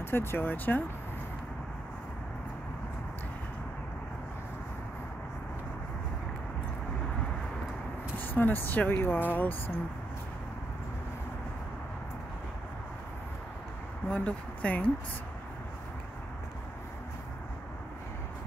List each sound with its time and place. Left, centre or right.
0.0 s speech: left
8.2 s speech: left
14.0 s speech: centre